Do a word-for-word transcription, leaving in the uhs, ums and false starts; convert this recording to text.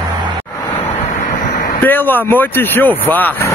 Pelo amor de Jeová!